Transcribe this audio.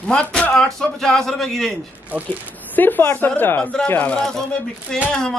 मात्र 850 रुपए की रेंज। ओके, सिर्फ 850। 1500 में बिकते हैं।